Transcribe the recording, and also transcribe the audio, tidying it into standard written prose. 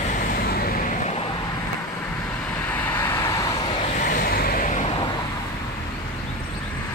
(no speech)